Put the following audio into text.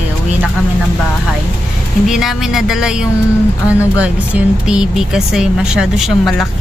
Uwi na kami ng bahay. Hindi namin nadala yung ano guys, yung TV kasi masyado siyang malaki.